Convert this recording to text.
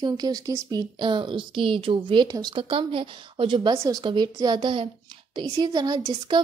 क्योंकि उसकी स्पीड, उसकी जो वेट है उसका कम है और जो बस है उसका वेट ज़्यादा है। तो इसी तरह जिसका